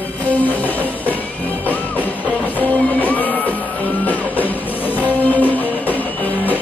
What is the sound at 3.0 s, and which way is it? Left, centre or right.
Music, left.